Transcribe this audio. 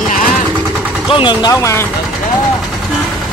Có ngừng đâu mà.